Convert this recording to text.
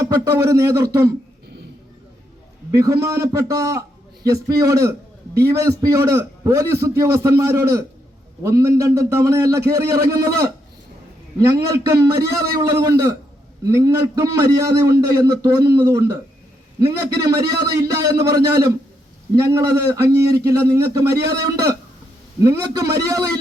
ഒരു നേതൃത്വം ബഹുമാനപ്പെട്ട എസ്പിയോട്, ഡിവൈഎസ്പിയോട്, പോലീസ് ഉദ്യോഗസ്ഥന്മാരോട് ഒന്നും രണ്ടും തവണയല്ല കയറിയിറങ്ങുന്നത്. ഞങ്ങൾക്കും മര്യാദയുള്ളത് കൊണ്ട് നിങ്ങൾക്കും മര്യാദയുണ്ട് എന്ന് തോന്നുന്നത് കൊണ്ട്, നിങ്ങൾക്കിനി മര്യാദ ഇല്ല എന്ന് പറഞ്ഞാലും ഞങ്ങളത് അംഗീകരിക്കില്ല. നിങ്ങൾക്ക് മര്യാദയുണ്ട്. നിങ്ങൾക്ക് മര്യാദ.